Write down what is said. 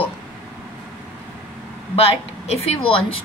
But if he wants